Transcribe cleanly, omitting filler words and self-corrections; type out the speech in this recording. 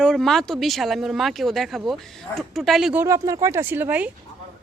ওর মা তো বিশাল, আমি ওর মাকেও দেখাবো। টোটালি গরু আপনার কয়টা ছিল ভাই?